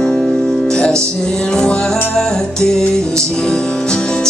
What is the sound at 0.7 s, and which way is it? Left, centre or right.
Music, centre.